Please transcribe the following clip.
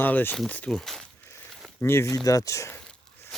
Znaleźć, nic tu nie widać.